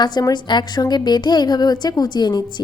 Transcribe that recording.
কাঁচামরিচ একসঙ্গে বেঁধে এইভাবে হচ্ছে কুচিয়ে নিচ্ছি।